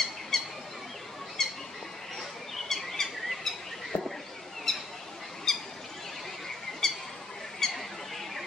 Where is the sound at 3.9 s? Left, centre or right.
Left.